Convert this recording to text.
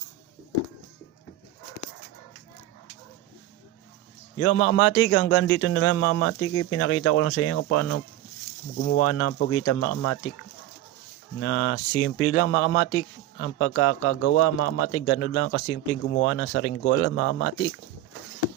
Yo mga kamatik, hanggang dito na lang mga kamatik. Pinakita ko lang sa inyo kung paano gumawa ng pugita mga kamatik. Na simple lang mga kamatik ang pagkakagawa mga kamatik. Ganun lang kasimple gumawa ng saranggola mga kamatik.